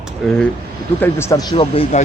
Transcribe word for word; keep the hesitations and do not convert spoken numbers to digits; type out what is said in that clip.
Y, Tutaj wystarczyłoby.